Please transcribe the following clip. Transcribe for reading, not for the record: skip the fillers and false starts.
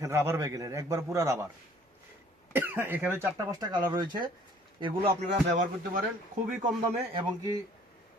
Rubber ব্যাগের একবার পুরা রাবার। এখানে চারটা পাঁচটা কালার রয়েছে। এগুলো আপনারা ব্যবহার করতে পারেন খুবই কম দামে এবং কি।